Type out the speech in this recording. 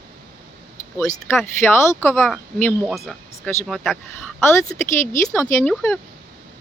Ось така фіалкова мімоза, скажімо так. Але це таке дійсно, от я нюхаю.